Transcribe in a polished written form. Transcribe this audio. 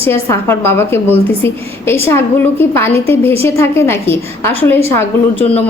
আর suffer বাবাকে বলতেছি, এই শাকগুলো কি পানিতে ভেসে থাকে নাকি? আসলে এই শাকগুলোর জন্য।